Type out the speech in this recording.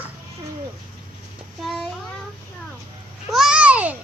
Why?